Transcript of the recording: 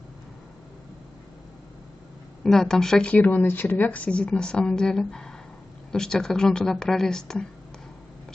Да, там шокированный червяк сидит на самом деле. Слушайте, а как же он туда пролез-то?